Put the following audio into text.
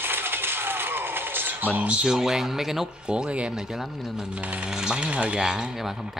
Mình chưa quen mấy cái nút của cái game này cho lắm nên mình bắn hơi gà, các bạn thông cảm.